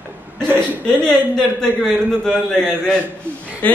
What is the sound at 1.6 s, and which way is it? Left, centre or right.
A man's voice, centre.